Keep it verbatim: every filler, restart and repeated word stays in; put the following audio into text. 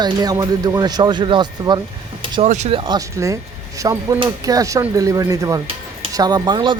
চাইলে আমাদের দোকানে সরাসরি আসতে পারেন। সরাসরি আসলে সম্পূর্ণ cash on delivery নিতে পারেন সারা বাংলাদেশ।